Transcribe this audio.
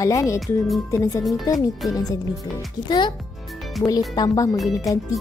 Iaitu meter dan sentimeter, meter dan sentimeter. Kita boleh tambah menggunakan.